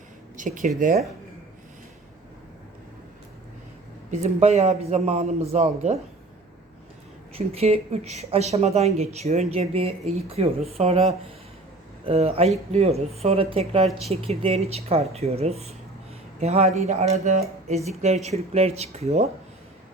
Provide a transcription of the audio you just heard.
Çekirdeği. Bizim bayağı bir zamanımızı aldı. Çünkü 3 aşamadan geçiyor. Önce bir yıkıyoruz. Sonra ayıklıyoruz. Sonra tekrar çekirdeğini çıkartıyoruz. Haliyle arada ezikler, çürükler çıkıyor.